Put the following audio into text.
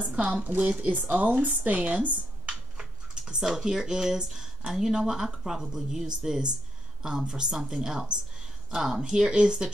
Come with its own stands. So here is, and you know what, I could probably use this for something else. Here is the